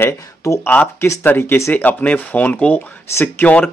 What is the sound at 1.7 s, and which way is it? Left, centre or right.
Speech, centre.